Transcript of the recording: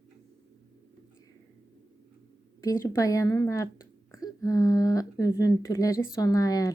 Bir bayanın artık üzüntüleri sona erdi.